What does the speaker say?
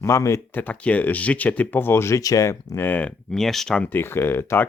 Mamy te takie życie, typowo życie mieszczan tych, tak?